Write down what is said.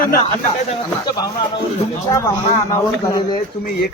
तुमच्या भावना अनावर झालेल्या आहेत. तुम्ही एक.